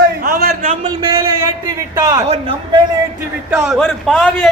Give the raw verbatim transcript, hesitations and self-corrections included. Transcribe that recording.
அவர் நம்ம மேலே ஏற்றி விட்டார். அவர் நம் மேலே ஏற்றி விட்டார். ஒரு பாவியை.